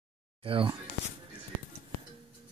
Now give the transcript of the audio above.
Go.